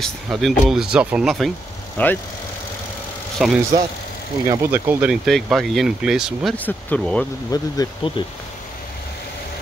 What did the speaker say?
I didn't do all this job for nothing, right? Something's that. We're gonna put the cold air intake back again in place. Where is the turbo? Where did they put it?